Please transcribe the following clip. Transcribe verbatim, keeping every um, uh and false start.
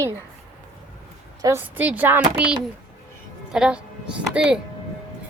Teraz ty, jumping. Teraz ty.